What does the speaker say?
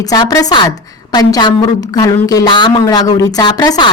प्रसाद. पंचामृत घालून केला मंगळागौरीचा प्रसाद.